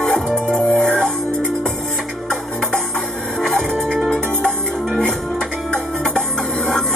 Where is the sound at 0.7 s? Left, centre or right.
Left.